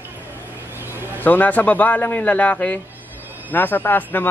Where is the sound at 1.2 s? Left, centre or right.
Left.